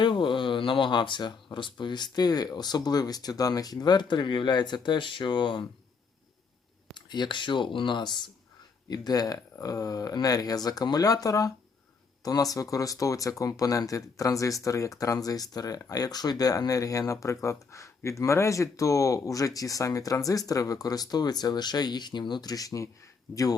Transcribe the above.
Намагався розповісти, особливістю даних інверторів є те, що якщо у нас йде енергія з акумулятора, то у нас використовуються компоненти транзистори як транзистори. А якщо йде енергія, наприклад, від мережі, то вже ті самі транзистори використовуються лише їхні внутрішні діоди.